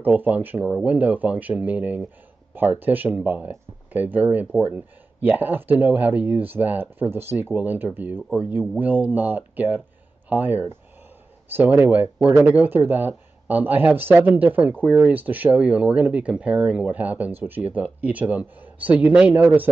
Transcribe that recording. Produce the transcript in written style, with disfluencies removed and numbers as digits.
Function or a window function, meaning partition by. Okay, very important. You have to know how to use that for the SQL interview or you will not get hired. So anyway, we're going to go through that. I have 7 different queries to show you, and we're going to be comparing what happens with each of them. So you may notice